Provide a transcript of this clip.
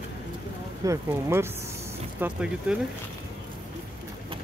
Так, могу Мерс тарта кетели.